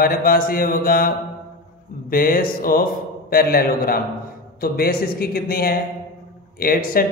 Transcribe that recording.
हमारे पास ये होगा base of parallelogram. तो बेस इसकी कितनी है, 8 सेंटीमीटर।